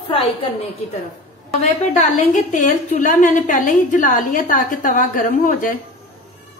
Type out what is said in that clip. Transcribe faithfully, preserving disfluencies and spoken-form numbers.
Fry करने की तरफ। तवे पे डालेंगे तेल। चूल्हा मैंने पहले ही जला लिया ताकि तवा गर्म हो जाए।